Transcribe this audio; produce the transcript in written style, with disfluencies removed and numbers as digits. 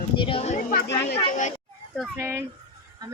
મંદિર મંદિરની વચ્ચે. તો ફ્રેન્ડ.